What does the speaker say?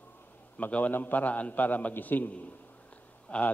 Magawa ng paraan para magising.